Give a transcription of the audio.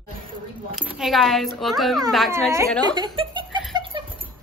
Hey guys, welcome back to my channel.